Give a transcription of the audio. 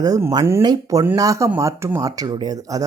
அதாவது மண்ணை பொன்னாக மாற்றும் ஆற்றலுடையது.